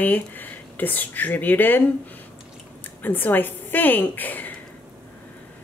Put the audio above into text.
Distributed. And so I think